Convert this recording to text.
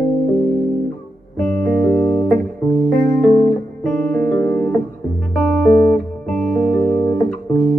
(no speech)